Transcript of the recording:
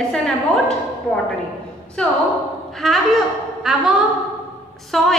Lesson about pottery. So, have you ever saw